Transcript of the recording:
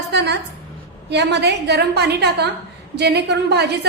असतानाच यामध्ये गरम पाणी टाका, जेणेकरून भाजीचा